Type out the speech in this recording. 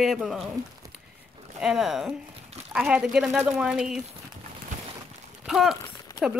Red balloon. And I had to get another one of these pumps to blow.